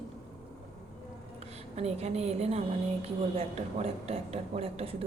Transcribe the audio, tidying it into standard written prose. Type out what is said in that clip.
মানে এখানে এলে না, মানে কি বলবো, একটার পর একটা, একটার পর একটা শুধু।